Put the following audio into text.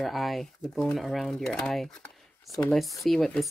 Your eye, the bone around your eye. So let's see what this